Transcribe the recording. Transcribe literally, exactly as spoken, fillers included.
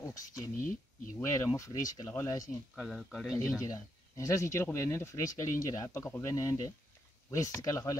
Oxygen yi iweremo fresh kalakhola shina? Kalenjira. Kalenjira. Ne sasa shichira khube nende fresh kalenjira, mpaka khube nende waste kalakhola.